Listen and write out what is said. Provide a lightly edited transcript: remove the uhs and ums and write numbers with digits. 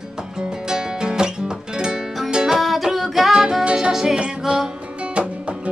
A madrugada já chegou.